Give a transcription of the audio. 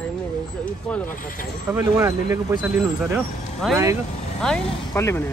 तपाईँले उहाँहरूले लिएको पैसा लिनुहुन्छ अरे हो? होइन। कसले भने?